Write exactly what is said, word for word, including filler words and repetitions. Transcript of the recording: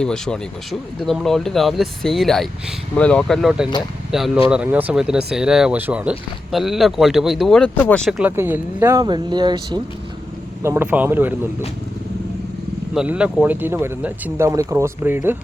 പശുവാണ് ഈ പശു. ഇത് നമ്മൾ ഓൾറെഡി രാവിലെ സെയിലായി. നമ്മൾ ലോക്കലിലോട്ട് തന്നെ രാവിലെ ലോഡ് ഇറങ്ങുന്ന സമയത്തിന് സെയിലായ പശുവാണ്. നല്ല ക്വാളിറ്റി. അപ്പോൾ ഇതുപോലത്തെ പശുക്കളൊക്കെ എല്ലാ വെള്ളിയാഴ്ചയും നമ്മുടെ ഫാമിൽ വരുന്നുണ്ട്. നല്ല ക്വാളിറ്റിയിൽ വരുന്ന ചിന്താമണി ക്രോസ് ബ്രീഡ്.